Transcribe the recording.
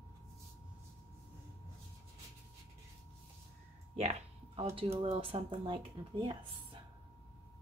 Yeah, I'll do a little something like this.